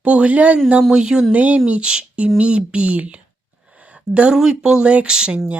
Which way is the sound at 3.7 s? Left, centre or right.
Right.